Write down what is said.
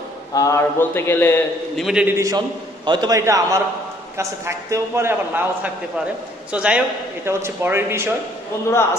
আর বলতে গেলে limited edition, হয়তোবা এটা আমার কাছে থাকতেও পারে আবার নাও থাকতে পারে। সো যাই হোক, এটা হচ্ছে পরের বিষয় বন্ধুরা।